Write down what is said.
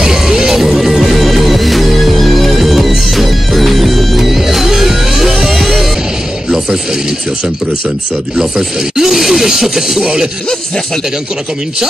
Lo sapevo. La festa inizia sempre senza di... La festa Non dire ciò che vuole. La festa deve ancora cominciare.